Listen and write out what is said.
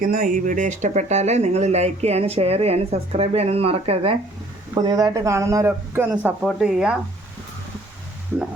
ഈ വീഡിയോ ഇഷ്ടപ്പെട്ടാൽ നിങ്ങൾ ലൈക്ക് ചെയ്യാനും ഷെയർ ചെയ്യാനും സബ്സ്ക്രൈബ് ചെയ്യാനും മറക്കരുത്. പുതിയതായിട്ട് കാണുന്നവരൊക്കെ ഒന്ന് സപ്പോർട്ട് ചെയ്യുക.